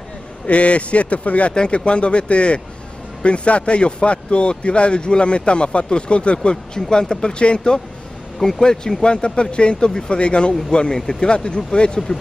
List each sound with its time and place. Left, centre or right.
0.5 s speech: left
1.7 s speech: left
6.5 s speech: left
8.4 s speech: centre
9.0 s speech: left